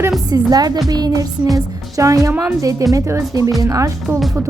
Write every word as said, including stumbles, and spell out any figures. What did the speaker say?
Umarım sizler de beğenirsiniz. Can Yaman ve Demet Özdemir'in aşk dolu fotoğrafı.